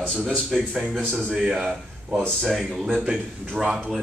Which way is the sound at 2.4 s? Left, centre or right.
Centre.